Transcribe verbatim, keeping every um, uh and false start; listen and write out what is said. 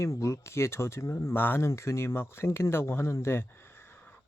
물기에 젖으면 많은 균이 막 생긴다고 하는데.